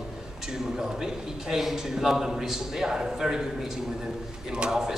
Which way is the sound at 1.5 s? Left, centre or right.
Centre.